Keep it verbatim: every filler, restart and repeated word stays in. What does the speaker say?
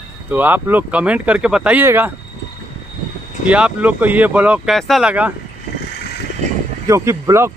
तो आप लोग कमेंट करके बताइएगा कि आप लोग को ये ब्लॉग कैसा लगा, क्योंकि ब्लॉग।